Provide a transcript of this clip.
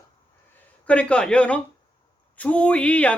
그러니까 여기는 주이양.